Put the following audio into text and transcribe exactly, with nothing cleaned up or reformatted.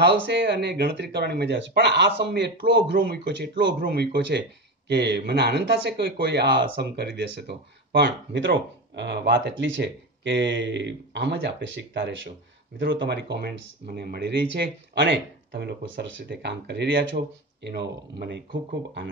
આવશે અને ગણતરી કરવાની મજા આવશે. પણ આ સમ મેં એટલો અઘરો મૂક્યો છે, એટલો અઘરો મૂક્યો છે કે મને આનંદ થશે કે કોઈ આ સમ કરી દેશે તો. પણ મિત્રો, વાત એટલી છે કે આમ જ આપણે શીખતા રહેશું. મિત્રો, તમારી કોમેન્ટ્સ મને મળી રહી છે અને તમે લોકો સરસ રીતે કામ કરી રહ્યા છો, એનો મને ખૂબ ખૂબ આનંદ.